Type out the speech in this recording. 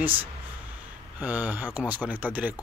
Acum s-a conectat direct.